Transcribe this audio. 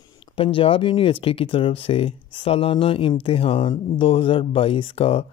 Punjab university की तरफ से सालाना इम्तिहान 2022 का।